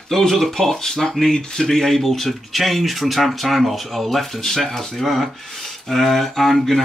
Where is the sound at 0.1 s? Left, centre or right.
Centre.